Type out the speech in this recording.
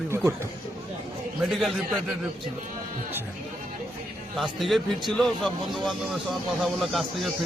কি করতো? Medical representative ছিল। আচ্ছা। কাজ থেকে ফিরছিল, সব বন্ধু বান্ধবের সঙ্গে কথা বলে কাজ থেকে।